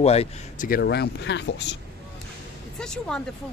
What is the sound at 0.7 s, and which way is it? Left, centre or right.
Speech, left.